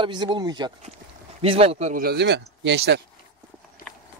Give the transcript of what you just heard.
Bizi bulmayacak. Biz balıkları bulacağız değil mi gençler?